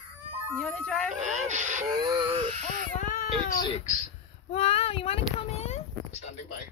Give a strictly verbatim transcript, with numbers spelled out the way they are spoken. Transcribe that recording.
You wanna drive? Uh, four Oh wow! Eight six. Wow, you wanna come in? Standing by.